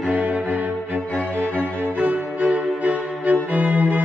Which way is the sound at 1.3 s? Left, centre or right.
Right.